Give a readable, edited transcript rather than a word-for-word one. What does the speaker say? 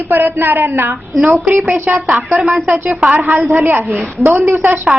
परतणाऱ्यांना नोकरी पेशा चाकर माणसाचे फार हाल झाले आहे. 2 दिवसात शाळा.